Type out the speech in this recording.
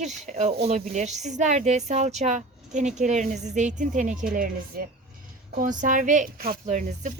Olabilir. Sizler de salça tenekelerinizi, zeytin tenekelerinizi, konserve kaplarınızı.